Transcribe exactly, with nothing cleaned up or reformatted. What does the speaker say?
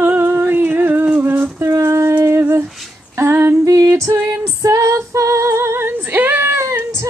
You will thrive, and between cell phones.